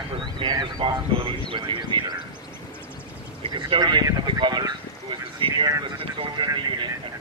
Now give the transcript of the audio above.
Command responsibility to a new leader. The custodian of the colors, who is the senior enlisted soldier in the unit and